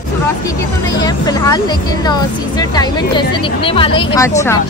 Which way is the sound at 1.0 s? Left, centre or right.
Centre.